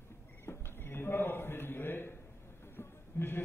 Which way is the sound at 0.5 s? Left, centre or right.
Left.